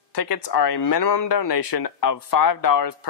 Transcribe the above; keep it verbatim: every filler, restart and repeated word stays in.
Tickets are a minimum donation of five dollars per.